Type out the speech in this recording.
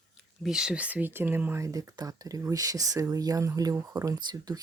Більше в світі немає диктаторів, вищі сили, янголів, охоронців, духів.